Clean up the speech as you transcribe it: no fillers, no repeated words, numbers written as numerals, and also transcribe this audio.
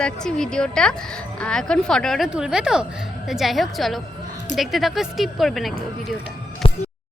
রাখছি ভিডিওটা। এখন ফটো টটো তুলবে তো, তো যাই হোক চলো দেখতে থাকো, স্কিপ করবে না কেউ ভিডিওটা।